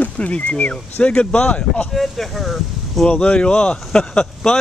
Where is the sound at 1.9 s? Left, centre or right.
Centre.